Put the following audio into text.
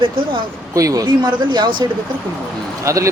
ಬೇಕಾದ್ರೂ ಕೊಯ್ಬೋದು. ಇಡೀ ಮರದಲ್ಲಿ ಯಾವ ಸೈಡ್ ಬೇಕಾದ್ರೂ ಕುಯ್ಬೋದು. ಅದರಲ್ಲಿ.